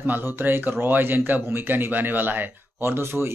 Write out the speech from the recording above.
मल्होत्रा एक raw agent का भूमिका निभाने वाला है। और दोस्तों।